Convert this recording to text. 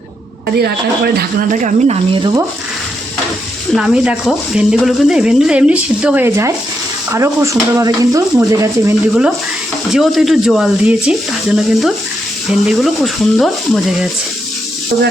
দিয়ে রাখার পরে ঢাকনাটাকে আমি নামিয়ে দেবো। নামিয়ে দেখো ভেন্ডিগুলো কিন্তু, এই ভেন্ডিটা এমনি সিদ্ধ হয়ে যায়, আরও খুব সুন্দরভাবে কিন্তু মজে গেছে ভেন্ডিগুলো। যেহেতু একটু জল দিয়েছি তার জন্য কিন্তু ভেন্ডিগুলো খুব সুন্দর মজে গেছে।